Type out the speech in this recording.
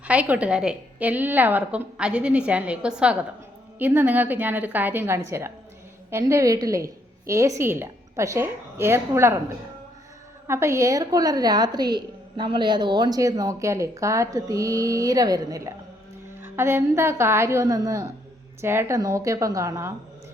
Hi കൂട്ടുകാരെ, എല്ലാവർക്കും അജിതിനി ചാനലിലേക്ക് സ്വാഗതം. ഇന്ന് നിങ്ങൾക്ക് ഞാനൊരു കാര്യം കാണിച്ചു തരാം. എന്റെ വീട്ടിലേ AC ഇല്ല, പക്ഷേ എയർ കൂളറുണ്ട്. അപ്പോൾ എയർ കൂളർ രാത്രി നമ്മൾ അത് ഓൺ ചെയ്ത് നോക്കിയാൽ കാറ്റ് തീരെ വരുന്നില്ല. അതെന്താ കാര്യമെന്നൊന്ന് ചേട്ടൻ നോക്കിയപ്പം കാണാം.